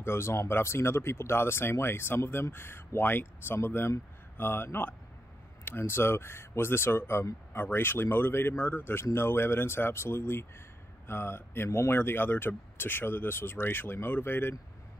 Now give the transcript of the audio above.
Goes on. But I've seen other people die the same way. Some of them white, some of them not. And so was this a racially motivated murder? There's no evidence absolutely in one way or the other to show that this was racially motivated.